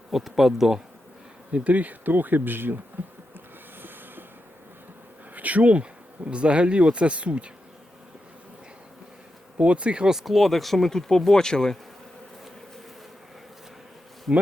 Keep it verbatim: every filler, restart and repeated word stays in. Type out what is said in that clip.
Отпада. І трохи, трохи бджіл. В чому взагалі оце суть? По оцих розкладах, що ми тут побачили,